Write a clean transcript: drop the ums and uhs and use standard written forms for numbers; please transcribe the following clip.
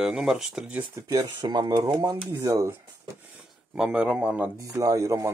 Numer 41 mamy Roman Diesel. Mamy Romana Diesla i Roman.